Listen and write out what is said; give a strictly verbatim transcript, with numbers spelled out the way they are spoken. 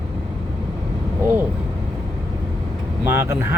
โอ้ มากัน